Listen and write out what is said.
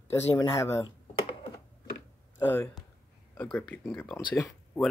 Doesn't even have a grip you can grip onto.